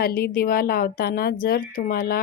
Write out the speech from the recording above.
खाली दिवा लावताना जर तुम्हाला.